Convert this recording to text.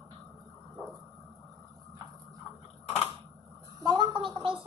Dalawang tomato paste.